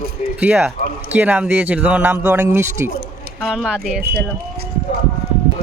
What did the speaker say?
প্রিয়া, কে নাম দিয়েছিল? তোমার নাম তো অনেক মিষ্টি। আমার মা দিয়েছিল।